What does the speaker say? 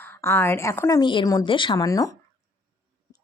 আর এখন আমি এর মধ্যে সামান্য